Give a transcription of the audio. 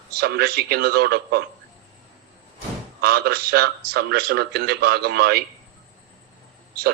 സംരക്ഷിക്കുന്നതോടൊപ്പം ആദർശ സംരക്ഷണത്തിന്റെ ഭാഗമായി.